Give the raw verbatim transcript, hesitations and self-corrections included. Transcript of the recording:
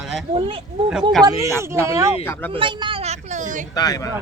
บูลลี่บูบูเบอรี่อีกแล้ว กับระเบิด ไม่น่ารักเลย ลงใต้มา